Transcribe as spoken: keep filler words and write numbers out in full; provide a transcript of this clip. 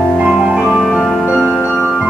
(no speech)